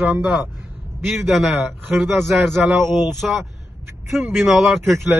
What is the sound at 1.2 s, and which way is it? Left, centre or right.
A man's voice, centre.